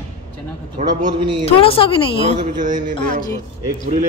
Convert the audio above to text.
चना खत्म। थोड़ा बहुत भी नहीं है। थोड़ा सा भी नहीं है। थोड़ा सा भी चना ही नहीं। हाँ जी। एक पूरी ले।